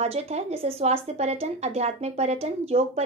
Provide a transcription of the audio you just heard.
है, जैसे स्वास्थ्य पर्यटन, आध्यात्मिक पर्यटन, योग।